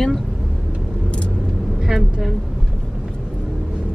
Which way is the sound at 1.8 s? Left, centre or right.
Centre.